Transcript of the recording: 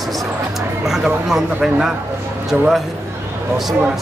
Siisay. Waxaan kaloo u mahadnaqaynaa Jawaahir oo si wanaagsan.